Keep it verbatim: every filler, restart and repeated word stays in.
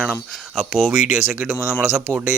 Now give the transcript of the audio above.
അപ്പോൾ വീഡിയോസൊക്കെ ഇടുമ്പോൾ നമ്മളെ സപ്പോർട്ട്.